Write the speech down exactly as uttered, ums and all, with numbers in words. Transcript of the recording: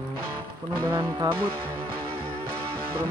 Penuh dengan kabut.